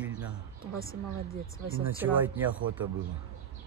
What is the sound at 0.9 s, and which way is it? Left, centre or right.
Speech, right.